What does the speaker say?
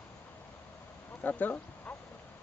Tato?